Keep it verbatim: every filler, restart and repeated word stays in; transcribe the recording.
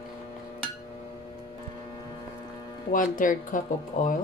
one third cup of oil.